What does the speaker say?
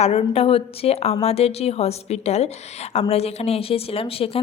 কারণটা হচ্ছে আমাদের যে হসপিটাল, আমরা যেখানে এসেছিলাম সেখান।